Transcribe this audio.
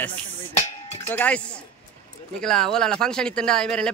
So guys, ನಿಕಲ ಓಲಲ್ಲ function ಇತ್ತಂಡ Mere.